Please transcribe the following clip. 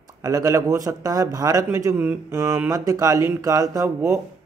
अलग अलग हो सकता है। भारत में जो मध्यकालीन काल था वो